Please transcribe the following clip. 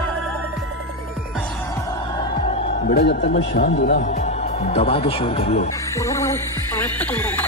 बेटा जब तक मैं शांत हूँ ना, दबा के शोर कर लो।